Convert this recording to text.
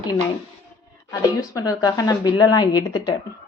அதை யூஸ் பண்ணுறதுக்காக நான் பில்லெல்லாம் எடுத்துட்டேன்.